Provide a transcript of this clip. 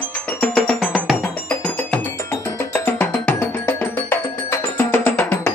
(no speech)